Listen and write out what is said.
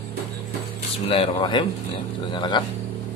Bismillahirrahmanirrahim ya, kita nyalakan.